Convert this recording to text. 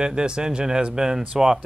This engine has been swapped